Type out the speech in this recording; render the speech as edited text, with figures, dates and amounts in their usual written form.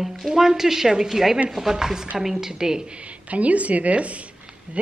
Want to share with you. I even forgot this is coming today. Can you see this?